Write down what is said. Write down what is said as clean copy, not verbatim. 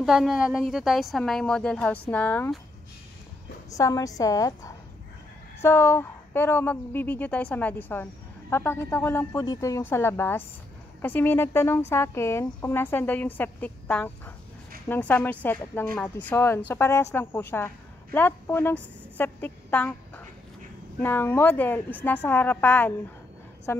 Nandito tayo sa may model house ng Somerset. So, pero magbibideo tayo sa Madison. Papakita ko lang po dito yung sa labas. Kasi may nagtanong sa akin kung nasan daw yung septic tank ng Somerset at ng Madison. So, parehas lang po siya. Lahat po ng septic tank ng model is nasa harapan. Sa